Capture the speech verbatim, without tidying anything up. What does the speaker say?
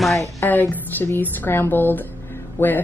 My eggs to be scrambled with.